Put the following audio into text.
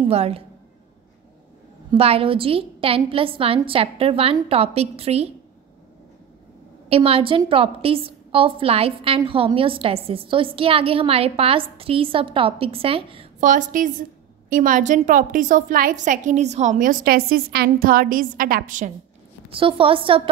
World. Biology 10+1 chapter 1 topic 3 emergent properties of life and homeostasis. तो इसके आगे हमारे पास 3 सब topics हैं। First is emergent properties of life, second is homeostasis and third is adaptation. So first sub